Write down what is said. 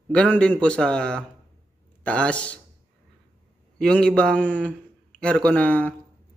Ganon din po sa taas. Yung ibang aircon na